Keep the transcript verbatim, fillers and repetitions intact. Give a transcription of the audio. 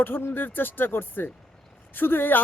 গঠনের চেষ্টা করছে। শুধু এই।